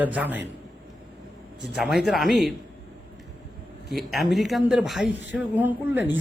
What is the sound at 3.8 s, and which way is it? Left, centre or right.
A man's voice, centre.